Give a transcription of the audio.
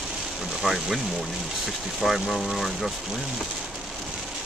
Under high wind warning, 65 mile an hour gust winds.